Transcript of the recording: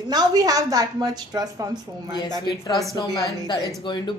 Now we have that much trust on Snowman. that Yes, we trust Snowman that it's going to